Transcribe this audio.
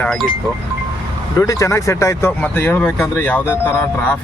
ಆಗಿತ್ತು. ಡ್ಯೂಟಿ ಚೆನ್ನಾಗಿ ಸೆಟ್ ಆಯಿತು. ಮತ್ತು ಹೇಳ್ಬೇಕಂದ್ರೆ ಯಾವುದೇ ಥರ ಟ್ರಾಫಿಕ್.